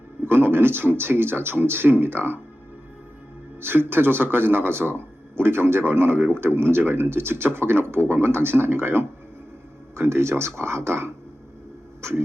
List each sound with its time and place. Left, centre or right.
0.3 s speech: right
3.6 s speech: right